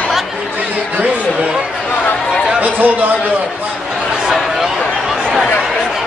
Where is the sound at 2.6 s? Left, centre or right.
Right.